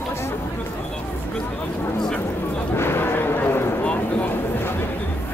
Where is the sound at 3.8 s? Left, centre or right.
Left.